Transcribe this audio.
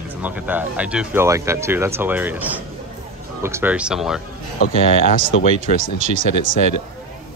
And look at that. I do feel like that too. That's hilarious. Looks very similar. Okay, I asked the waitress and she said it said